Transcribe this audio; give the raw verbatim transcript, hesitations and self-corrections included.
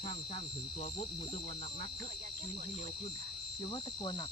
ช่างช่างถึงตัวปุ๊บหูตึงวันหนักๆปุ๊บให้ให้เร็วขึ้น หรือว่าตะกัวหนัก